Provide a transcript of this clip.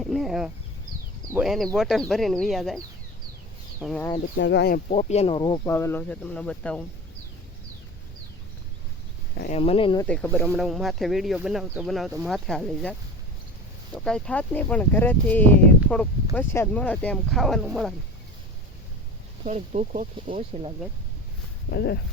ને એની બોટલ ભરીને વૈયા જાય. અને આ રીતના જો અહીંયા પોપિયાનો રોપ આવેલો છે, તમને બતાવું. અહીંયા મને નહોતી ખબર, હમણાં હું માથે વિડીયો બનાવતો બનાવતો માથે હાલી જાત તો કાંઈ થાત નહીં, પણ ઘરેથી થોડુંક પ્રસાદ મળે તો એમ ખાવાનું મળે, થોડીક ભૂખ ઓછી લાગે.